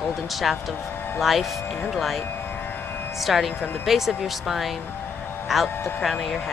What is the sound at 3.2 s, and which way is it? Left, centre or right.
Speech, centre.